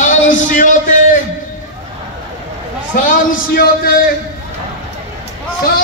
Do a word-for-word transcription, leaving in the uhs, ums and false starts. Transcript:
Sansiote, Sansiote.